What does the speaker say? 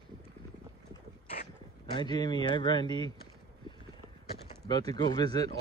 Hi Jamie, hi Brandy. About to go visit